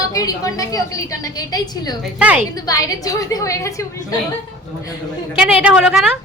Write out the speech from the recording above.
ওকে রিপন ডাকে, ওকে লিটন ডাকে, এটাই ছিল। তাই? কিন্তু বাইরের জগতে হয়ে গেছে উল্টো। কেন এটা হলো কেন?